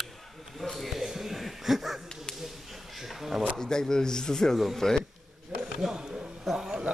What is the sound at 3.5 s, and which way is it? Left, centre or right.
Speech, left.